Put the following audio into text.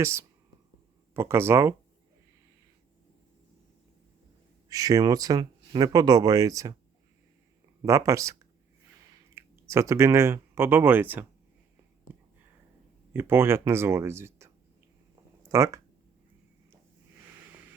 Показав, що йому це не подобається. Да, персик? Це тобі не подобається? І погляд не зводить звідти. Так?